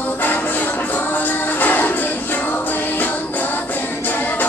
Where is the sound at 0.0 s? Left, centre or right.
Left.